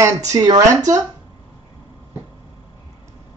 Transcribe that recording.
Antti Raanta.